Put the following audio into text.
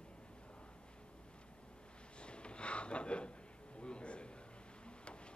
好用食啊！